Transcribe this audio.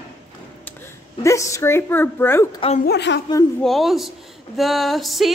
This scraper broke, and what happened was the